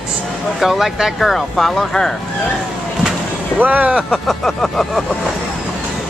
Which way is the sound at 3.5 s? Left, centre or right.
Right.